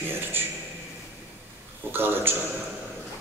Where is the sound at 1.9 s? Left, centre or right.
Right.